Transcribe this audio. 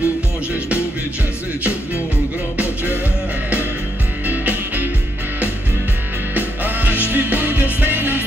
Můžeš mluvit, že si čuknul k robotě. Až ti bude stejná.